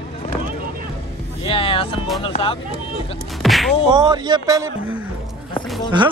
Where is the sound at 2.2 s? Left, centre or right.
Centre.